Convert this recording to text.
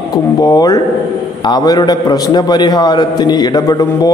ക്കുമ്പോൾ അവരുടെ പ്രശ്നപരിഹാരത്തിന് ഇടപെടുമ്പോൾ.